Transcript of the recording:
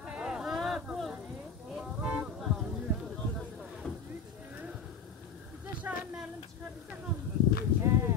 Bizə Şahin müəllim çıxa bilsə hamımız.